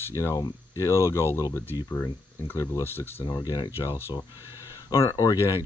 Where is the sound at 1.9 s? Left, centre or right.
Left.